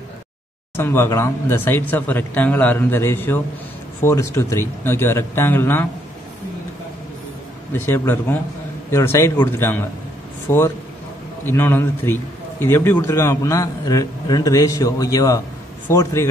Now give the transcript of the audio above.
பார்க்கலாம். இந்த sides of rectangle are in the ratio 4:3. Okay, ரெக்டாங்கிள்னால் இந்த ஷேப்பில் இருக்கும். இதோட சைடு கொடுத்துட்டாங்க 4, இன்னொன்று வந்து 3. இது எப்படி கொடுத்துருக்காங்க அப்படின்னா ரெண்டு ரேஷியோ. ஓகேவா? 4 3.